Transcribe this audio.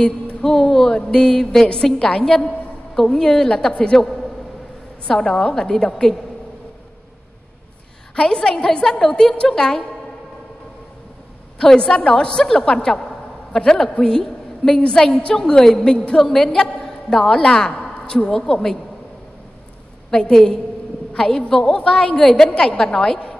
Đi vệ sinh cá nhân cũng như là tập thể dục, sau đó và đi đọc kinh. Hãy dành thời gian đầu tiên cho Ngài. Thời gian đó rất là quan trọng và rất là quý. Mình dành cho người mình thương mến nhất, đó là Chúa của mình. Vậy thì hãy vỗ vai người bên cạnh và nói: